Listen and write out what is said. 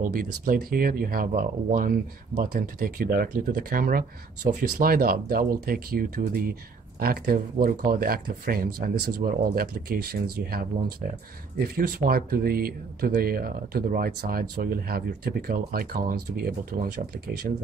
Will be displayed here. You have one button to take you directly to the camera. So if you slide up, that will take you to the active, what we call the active frames, and this is where all the applications you have launched there. If you swipe to the right side, so you'll have your typical icons to be able to launch applications.